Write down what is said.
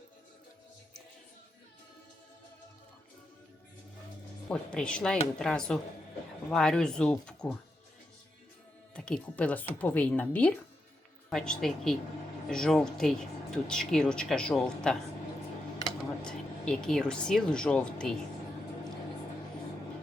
От прийшла і одразу варю зубку. Такий купила суповий набір. Бачите, який жовтий, тут шкірочка жовта. От, який розсіл жовтий.